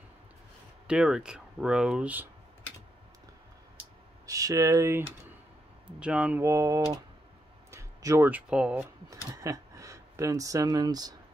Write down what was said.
Derrick Rose, Shea, John Wall, George Paul, Ben Simmons,